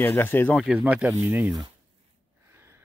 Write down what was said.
La saison est quasiment terminée, là.